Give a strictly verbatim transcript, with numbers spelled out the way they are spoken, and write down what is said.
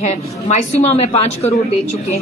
हैं, माइसुमा में पाँच करोड़ दे चुके।